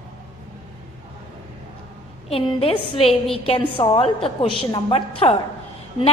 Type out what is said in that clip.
In this way we can solve the question number third.